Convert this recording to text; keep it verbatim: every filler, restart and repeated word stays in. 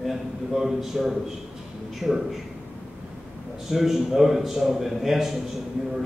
And devoted service to the church. Uh, Susan noted some of the enhancements in the university.